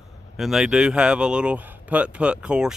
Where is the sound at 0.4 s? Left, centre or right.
Centre.